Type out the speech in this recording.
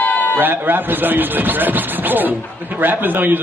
Rappers don't usually dress. Oh, rappers don't usually.